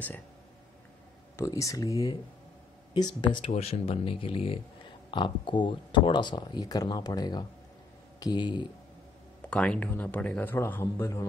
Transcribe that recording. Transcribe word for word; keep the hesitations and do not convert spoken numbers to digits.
है। तो इसलिए इस बेस्ट वर्जन बनने के लिए आपको थोड़ा सा ये करना पड़ेगा कि काइंड होना पड़ेगा, थोड़ा हम्बल होना।